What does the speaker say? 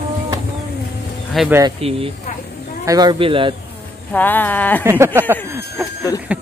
Hi, Becky. Hi, Barbilat. Hi!